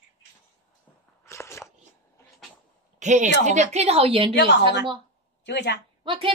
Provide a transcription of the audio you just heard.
开的好严重，看到吗？就个钱。我开。